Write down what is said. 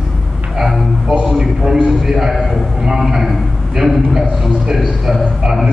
and also the promise of AI for mankind. Then we look at some steps that are